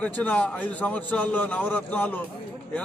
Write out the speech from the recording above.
గడిచిన 5 సంవత్సరాల్లో నవరత్నాలు.